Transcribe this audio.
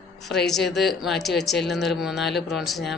fry ചെയ്ത് മാറ്റി വെച്ചതിൽ നിന്നൊരു 3-4 പ്രോൺസ് ഞാൻ